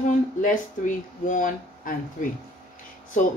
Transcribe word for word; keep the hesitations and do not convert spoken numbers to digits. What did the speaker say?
Less three, one, and three. So